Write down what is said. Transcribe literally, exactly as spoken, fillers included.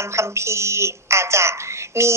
คัมภีร์อาจจะมี